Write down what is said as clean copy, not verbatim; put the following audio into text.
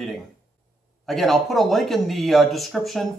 Again, I'll put a link in the description